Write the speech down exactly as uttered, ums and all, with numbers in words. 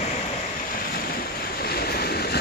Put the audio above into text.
(no speech)